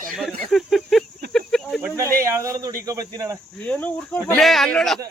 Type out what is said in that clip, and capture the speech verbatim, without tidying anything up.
ಒಟ್ನಲ್ಲಿ ಯಾವ್ದಾದ್ರು ಹುಡುಕೋ ಬರ್ತೀನಿ ಅಣ್ಣ. ಏನು ಹುಡ್ಕೊಂಡು ಲೇ, ಅಲ್ಲೋಡು.